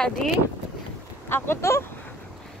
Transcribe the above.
Jadi aku tuh